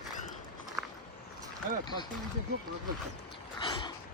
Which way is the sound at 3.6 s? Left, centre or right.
Centre.